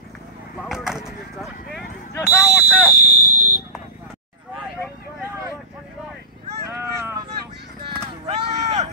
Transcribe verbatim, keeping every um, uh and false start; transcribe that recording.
While we're getting this up.